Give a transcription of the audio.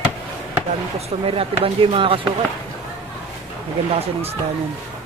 Daming customer natin Banjoy mga kasuke. Maganda kasi ng isda niyan.